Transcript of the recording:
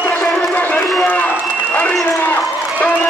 Arriba, arriba, arriba.